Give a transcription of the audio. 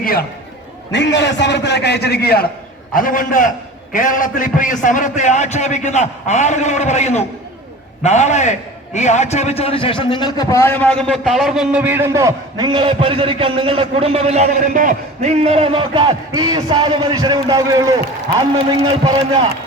നിങ്ങളെ സമരത്തിലേക്ക് അയച്ചിരിക്കുകയാണ്. അതുകൊണ്ട് കേരളത്തിൽ ഇപ്പൊ ഈ സമരത്തെ ആക്ഷേപിക്കുന്ന ആളുകളോട് പറയുന്നു, നാളെ ഈ ആക്ഷേപിച്ചതിന് ശേഷം നിങ്ങൾക്ക് പ്രായമാകുമ്പോ, തളർന്നൊന്ന് വീഴുമ്പോ, നിങ്ങളെ പരിചരിക്കാൻ നിങ്ങളുടെ കുടുംബമില്ലാതെ വരുമ്പോ നിങ്ങളെ നോക്കാൻ ഈ സാധു മനുഷ്യരെ ഉണ്ടാവുകയുള്ളൂ. അന്ന് നിങ്ങൾ പറഞ്ഞ